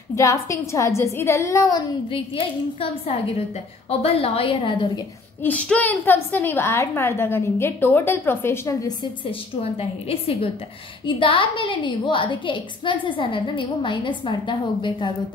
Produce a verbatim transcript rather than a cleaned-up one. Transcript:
Drafting charges, ಇದೆಲ್ಲ ಒಂದು ರೀತಿಯ ಇನ್ಕಮ್ಸ್ ಆಗಿರುತ್ತೆ ಒಬ್ಬ ಲಾಯರ್ ಆದವ್ರಿಗೆ. ಇಷ್ಟು ಇನ್ಕಮ್ಸ್ನ ನೀವು ಆ್ಯಡ್ ಮಾಡಿದಾಗ ನಿಮಗೆ total professional receipts ಎಷ್ಟು ಅಂತ ಹೇಳಿ ಸಿಗುತ್ತೆ. ಇದಾದಮೇಲೆ ನೀವು ಅದಕ್ಕೆ ಎಕ್ಸ್ಪೆನ್ಸಸ್ ಅನ್ನೋದನ್ನ ನೀವು ಮೈನಸ್ ಮಾಡ್ತಾ ಹೋಗಬೇಕಾಗುತ್ತೆ.